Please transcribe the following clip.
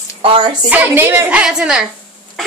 Our Say, name everything that's in there.